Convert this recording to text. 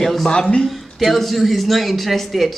Mommy tells you he's not interested.